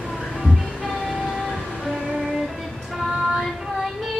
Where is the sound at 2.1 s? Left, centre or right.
Centre.